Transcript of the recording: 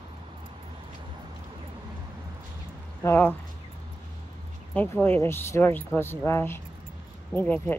Oh, thankfully there's stores close by. Maybe I could.